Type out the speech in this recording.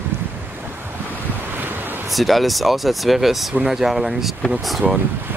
Sieht alles aus, als wäre es 100 Jahre lang nicht benutzt worden.